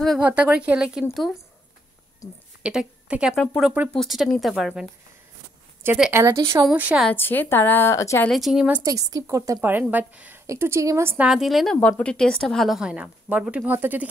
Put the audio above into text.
ভর্তা করে খেলে কিন্তু এটা থেকে আপনার পুরোপুরি পুষ্টিটা নিতে পারবেন। যাদের অ্যালার্জির সমস্যা আছে তারা চাইলে চিংড়ি মাছটা স্কিপ করতে পারেন, বাট একটু চিংড়ি মাছ না দিলে না বটবটির টেস্টটা ভালো হয় না। বটবটি ভর্তা যদি